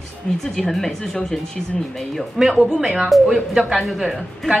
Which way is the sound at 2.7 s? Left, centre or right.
Centre.